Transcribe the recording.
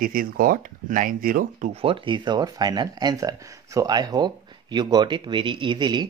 This is got 9024. This is our final answer. So I hope you got it very easily.